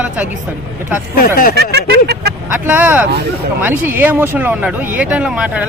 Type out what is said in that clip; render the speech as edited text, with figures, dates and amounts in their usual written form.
తగ్గిస్తాడు, ఇట్లా అతుక్కుంటాడు. అట్లా ఒక మనిషి ఏ ఎమోషన్ లో ఉన్నాడు, ఏ టైంలో మాట్లాడాలి.